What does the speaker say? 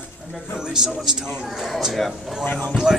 At least someone's telling them. Yeah. Well, I'm glad.